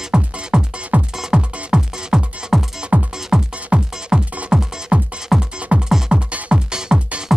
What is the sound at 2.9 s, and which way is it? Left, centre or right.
Music, right.